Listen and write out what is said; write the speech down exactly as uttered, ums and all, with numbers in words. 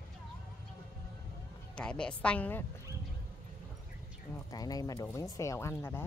Cải bẹ xanh đó. Cải này mà đổ bánh xèo ăn là bá.